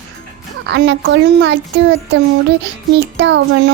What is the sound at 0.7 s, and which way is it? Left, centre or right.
Speech, right.